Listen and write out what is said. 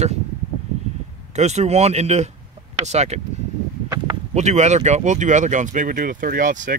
Goes through one into a second. We'll do other guns. Maybe we'll do the 30-06.